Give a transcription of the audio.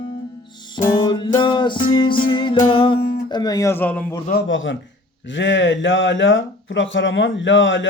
Sol, la, si, si, la. Hemen yazalım burada. Bakın. Re, la, la. Bura Karaman, la, la.